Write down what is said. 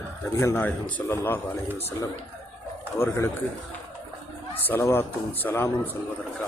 நபிகள் நாயகம் ஸல்லல்லாஹு அலைஹி வஸல்லம் அவர்களுக்கு ஸலவாத்தும் சலாமும் சொல்வதற்காக.